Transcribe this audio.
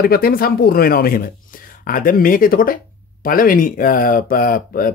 පරිපථයම සම්පූර්ණ වෙනවා මෙහෙම. දැන් මේක එතකොට පළවෙනි.